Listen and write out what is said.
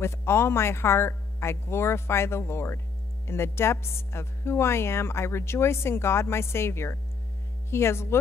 With all my heart, I glorify the Lord. In the depths of who I am, I rejoice in God my Savior. He has looked